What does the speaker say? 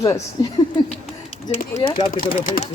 Wrześni. Dziękuję. Chciałem tylko dopowiedzieć.